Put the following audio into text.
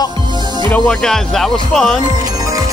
You know what, guys? That was fun.